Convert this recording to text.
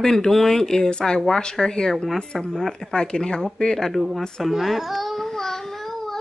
Been doing is I wash her hair once a month if I can help it. I do once a month.